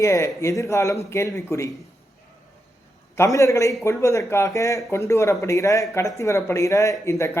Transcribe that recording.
எதிர்காலம் கேள்விக்குறி. தமிழர்களை கொல்வதற்காக கொண்டு வரப்படுகிற, கடத்தி வரப்படுகிற இந்த.